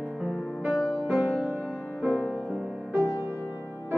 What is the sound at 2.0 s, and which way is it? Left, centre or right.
Music, centre.